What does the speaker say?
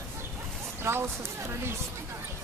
Страус австралийский.